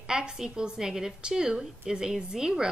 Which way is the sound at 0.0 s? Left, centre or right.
Centre.